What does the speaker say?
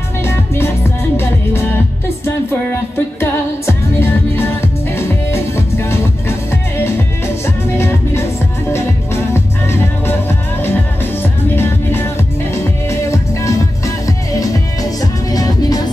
Samina, mina, sangalewa. This time for Africa. Samina, mina, eh, eh, waka, waka, eh, eh. Samina, mina, sangalewa. Anawa, ah, ah. Samina, mina, eh, eh, waka, waka, eh, eh. Samina, mina.